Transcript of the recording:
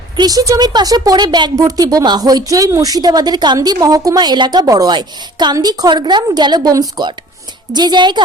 কৃষি জমির পাশে পড়ে ব্যাগ ভর্তি বোমা। হইচই মুর্শিদাবাদের কান্দি মহকুমা এলাকা বড়োয়ায়। কান্দি খড়গ্রাম গেল বোম স্কোয়াড। যে জায়গা।